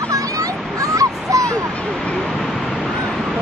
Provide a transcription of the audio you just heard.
Awesome!